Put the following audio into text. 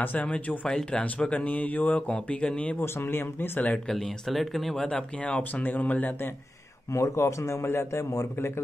से हमें जो फाइल ट्रांसफ़र करनी है, जो कॉपी करनी है, वो सिंपली हम अपनी सेलेक्ट कर ली है। सेलेक्ट करने के बाद आपके यहाँ ऑप्शन देखने को मिल जाते हैं, मोर का ऑप्शन देखने को मिल जाता है, मोर पर क्लिक कर।